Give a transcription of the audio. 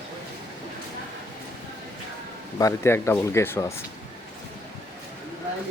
বাড়িতে এক ডাবল গ্যাসও আছে।